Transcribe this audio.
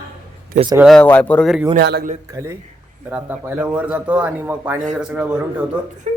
ते सगळं वायपर वगैरे घेऊन यायला लागलेत खाली. तर आता पहिलं वर जातो आणि मग पाणी वगैरे सगळं भरून ठेवतो.